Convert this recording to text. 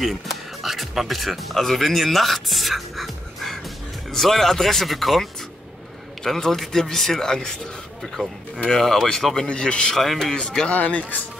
Gehen. Achtet mal bitte. Also wenn ihr nachts so eine Adresse bekommt, dann solltet ihr ein bisschen Angst bekommen. Ja, aber ich glaube, wenn du hier schreien willst, ist gar nichts.